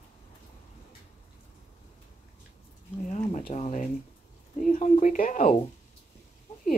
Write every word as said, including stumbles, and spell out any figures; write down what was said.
Here we are, my darling. Are you hungry girl? Are you?